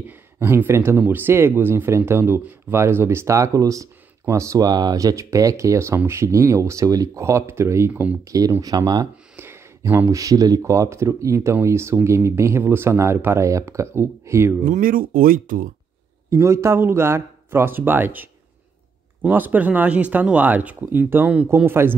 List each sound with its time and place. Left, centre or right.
0.4 s speech: right
4.6 s speech: right
7.9 s speech: centre
8.3 s speech: right
9.4 s a sound: right
10.1 s speech: right
10.6 s speech: right
16.3 s speech: right